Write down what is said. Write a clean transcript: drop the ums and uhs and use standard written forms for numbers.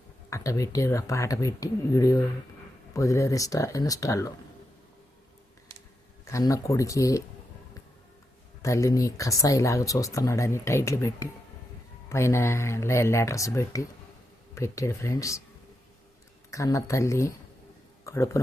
అట్ట పెట్టారు. ఆ పాట పెట్టి వీడియో వదిలేరు ఇన్స్టాల్లో. కన్న కొడుకే తల్లిని కసాయిలాగా చూస్తున్నాడని టైటిల్ పెట్టి పైన లెటర్స్ పెట్టి పెట్టాడు ఫ్రెండ్స్. కన్న తల్లి కడుపున.